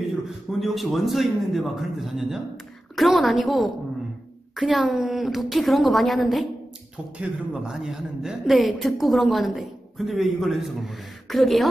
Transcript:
위주로. 근데 혹시 원서 있는데 막 그런 데 다녔냐? 그런 건 아니고 그냥 독해 그런 거 많이 하는데? 독해 그런 거 많이 하는데? 네, 듣고 그런 거 하는데. 근데 왜 이걸 해석을 못해? 그러게요.